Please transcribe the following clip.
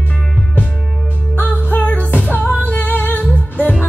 I heard a song and then